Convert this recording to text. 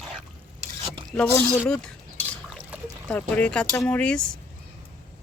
লবণ, হলুদ, তারপরে কাঁচামরিচ।